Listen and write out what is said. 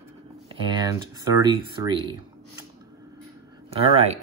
And 33. All right,